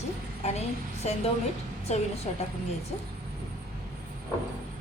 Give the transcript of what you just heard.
आणि सैंधव मीठ चवीनुसार टाकून घ्यायचं.